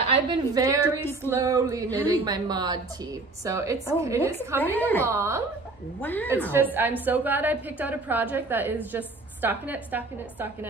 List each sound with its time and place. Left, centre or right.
0.0 s a woman's voice: centre
2.0 s a woman's voice: centre
2.2 s a woman's voice: centre
4.7 s a woman's voice: centre
5.0 s a woman's voice: centre
5.9 s a woman's voice: centre
6.5 s a woman's voice: centre